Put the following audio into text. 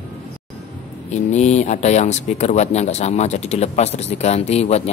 Ini ada yang speaker wattnya nggak sama, jadi dilepas terus diganti wattnya.